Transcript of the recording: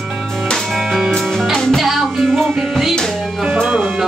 And now he won't be leaving her alone.